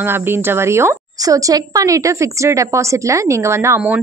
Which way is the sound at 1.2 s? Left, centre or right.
Right.